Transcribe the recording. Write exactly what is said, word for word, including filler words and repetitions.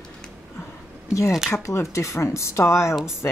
Yeah, a couple of different styles there.